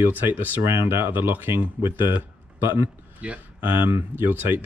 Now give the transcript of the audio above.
You'll take the surround out of the locking with the button. Yeah. You'll take